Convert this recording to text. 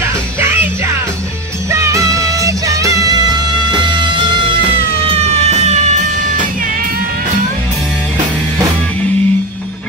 Danger! Danger!